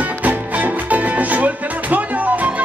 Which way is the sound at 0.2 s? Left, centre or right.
Right.